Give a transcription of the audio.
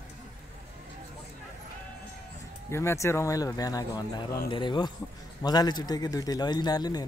यो match चाहिँ रमाइलो भयो बिहानको भन्दा, रन धेरै भयो, मजाले चुट्यो कि दुइटैले। अहिले यिनीहरूले नि।